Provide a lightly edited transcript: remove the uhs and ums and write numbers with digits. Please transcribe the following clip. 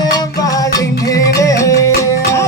வாழி மேலே.